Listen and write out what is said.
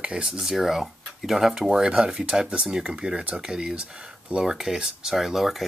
Lowercase 0. You don't have to worry about if you type this in your computer, it's okay to use lowercase